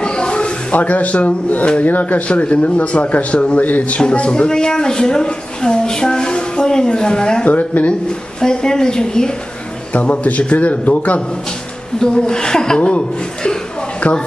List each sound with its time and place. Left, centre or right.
0.0 s a sound: left
0.7 s speech: left
4.0 s a woman's voice: left
7.4 s speech: left
8.4 s a woman's voice: centre
9.9 s speech: left
12.0 s a woman's voice: centre